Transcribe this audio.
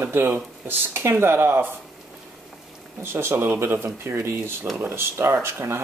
To do is skim that off. It's just a little bit of impurities, a little bit of starch kind of.